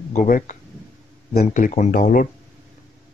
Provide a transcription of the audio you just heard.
Go back, then click on download.